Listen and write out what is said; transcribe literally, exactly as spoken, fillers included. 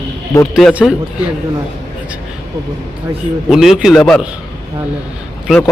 ভর্তি আছে? ভর্তি একজন আছে আইসিইউতে। উনিও কি লেবার? হ্যাঁ, লেবার। আপনারা।